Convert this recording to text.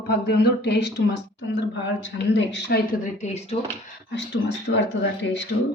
ಹಾಕ್ದೇವು ಅಂದ್ರೆ ಟೇಸ್ಟ್ ಮಸ್ತ್ ಅಂದ್ರೆ ಭಾಳ ಚಂದ ಎಕ್ಸ್ಟ್ರಾ ಆಯ್ತದ ರೀ ಟೇಸ್ಟು. ಅಷ್ಟು ಮಸ್ತ್ ಬರ್ತದೆ ಟೇಸ್ಟು.